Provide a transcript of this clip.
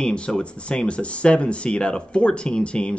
So it's the same as a 7 seed out of 14 teams.